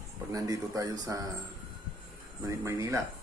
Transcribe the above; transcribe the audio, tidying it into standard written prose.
Pag nandito tayo sa Maynila.